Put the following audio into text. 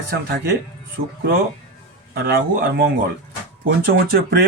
থাকে শুক্র, রাহু আর মঙ্গল। পঞ্চম হচ্ছে প্রেম।